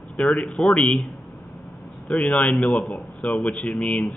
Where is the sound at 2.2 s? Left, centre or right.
Centre.